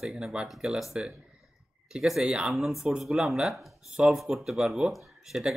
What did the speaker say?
এখানে ভার্টিক্যাল আছে, ঠিক আছে? এই আননোন ফোর্সগুলো আমরা সলভ করতে পারবো, সেটাকে।